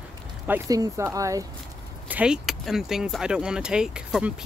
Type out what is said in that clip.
Like things that I take and things that I don't want to take from